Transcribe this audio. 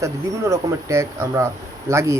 ইত্যাদি বিভিন্ন রকমের ট্যাগ আমরা লাগিয়ে।